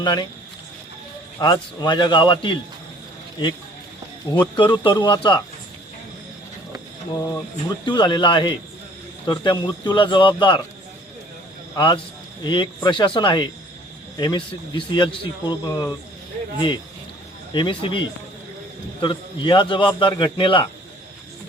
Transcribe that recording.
नाणे आज माझ्या गावातील एक होतकरू तरुणाचा मृत्यू झालेला आहे. तर त्या मृत्यूला जबाबदार आज हे एक प्रशासन आहे, MSDCLची हे MSCB. तर या जबाबदार घटनेला.